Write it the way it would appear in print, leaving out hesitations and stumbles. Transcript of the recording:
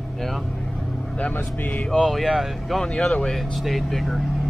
Yeah, that must be, oh yeah, going the other way it stayed bigger.